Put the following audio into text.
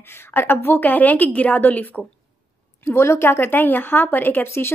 और अब वो कह रहे हैं कि गिरा दो लीफ को। वो लोग क्या करते हैं, यहाँ पर एक एब्सिशन।